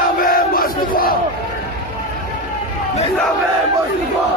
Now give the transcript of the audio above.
Nizami must go. Nizami must go.